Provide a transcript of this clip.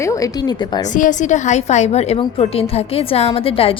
এটি নিতে পারো। চিয়া সিডে হাই ফাইবার এবং প্রোটিন থাকে, যা আমাদের।